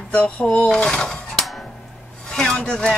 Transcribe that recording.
The whole pound of that.